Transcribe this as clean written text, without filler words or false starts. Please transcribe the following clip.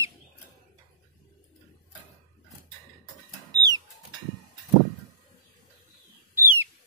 (no speech)